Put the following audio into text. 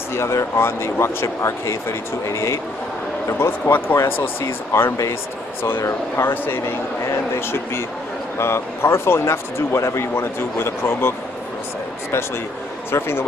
The other on the Rockchip RK3288. They're both quad-core SoCs, ARM-based, so they're power-saving and they should be powerful enough to do whatever you want to do with a Chromebook, especially surfing the